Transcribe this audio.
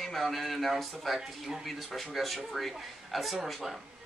Came out and announced the fact that he will be the special guest referee at SummerSlam.